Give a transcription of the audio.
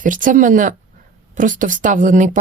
Це в мене просто вставлений.